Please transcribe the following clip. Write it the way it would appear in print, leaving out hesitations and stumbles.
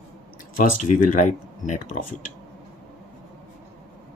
First we will write net profit.